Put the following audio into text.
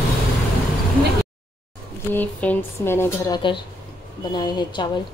ये फ्रेंड्स मैंने घर आकर बनाए हैं चावल।